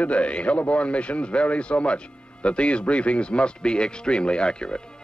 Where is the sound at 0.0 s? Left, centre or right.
Left.